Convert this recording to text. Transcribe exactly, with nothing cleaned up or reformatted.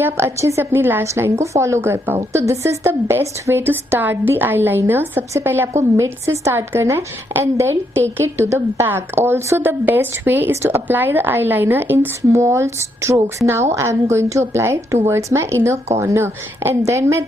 आप अच्छे से अपनी लैश लाइन को फॉलो कर पाओ। तो this is the best way to start the eyeliner. सबसे पहले आपको मिड से स्टार्ट करना है and then take it to the back. Also the best way is to apply the eyeliner in small strokes. Now I am going to apply towards my inner corner and then मैं।